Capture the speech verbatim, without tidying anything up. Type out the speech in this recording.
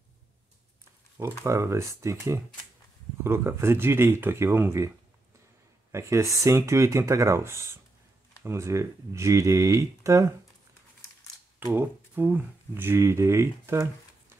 Opa, vai ter que colocar, fazer direito aqui, vamos ver. Aqui é cento e oitenta graus. Vamos ver, direita, topo, direita.